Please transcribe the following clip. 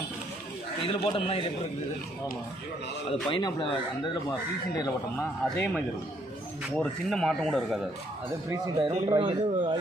இதில் போட்டோம்னா இது எப்படி இருக்குது? ஆமாம். அது பைனாப்பிள் அந்த இதில் ஃப்ரீசிங் டயரில் போட்டோம்னா அதே மாதிரி இருக்கும். ஒரு சின்ன மாற்றம் கூட இருக்காது. அது அதே ஃப்ரீசிங் டயரும் ட்ரை. வந்து.